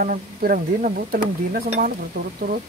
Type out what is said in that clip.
Pirang dina, Bu, 3 dina semana berturut-turut.